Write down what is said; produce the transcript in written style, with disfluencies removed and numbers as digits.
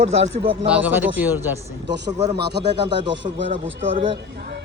Jersey বকনা বাচ্চা। বাঘাবাড়ি pure jersey. দর্শক ভাইয়ের মাথা দেখান, তাই দর্শক ভাইরা বুঝতে পারবে।